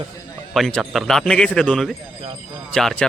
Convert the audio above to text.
75. दांत में कैसे थे दोनों भी? चार चार.